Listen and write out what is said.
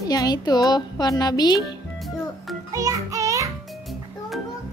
Yang itu warna bi. Yuk. Oh ya, tunggu.